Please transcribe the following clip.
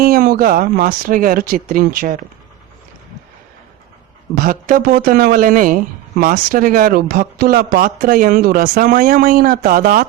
రమణీయముగా master గారు చిత్రించారు. భక్తపోతన వలనే master గారు భక్తుల పాత్ర యందు రసమయమైన.